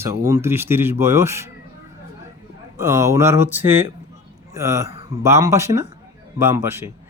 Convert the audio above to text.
29-30 বয়স। ওনার হচ্ছে বাম পাশে না, বাম পাশে।